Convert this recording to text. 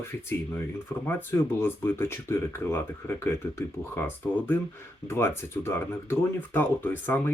Офіційною інформацією було збито 4 крилатих ракети типу Х-101, 20 ударних дронів та отой самий